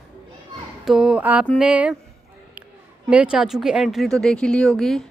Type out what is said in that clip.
तो आपने मेरे चाचू की एंट्री तो देख ही ली होगी।